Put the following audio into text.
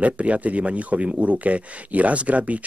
Neprijateljima njihovim u ruke i razgrabit.